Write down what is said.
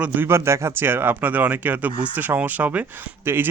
দুইবার দেখাচ্ছি, আপনাদের অনেকে হয়তো বুঝতে সমস্যা হবে। তো এই যে।